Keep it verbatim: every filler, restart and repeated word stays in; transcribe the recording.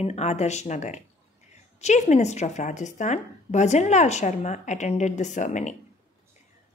In Adarsh Nagar. Chief Minister of Rajasthan, Bhajan Lal Sharma, attended the ceremony.